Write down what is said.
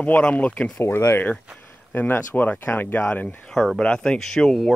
What I'm looking for there, and that's what I kind of got in her. But I think she'll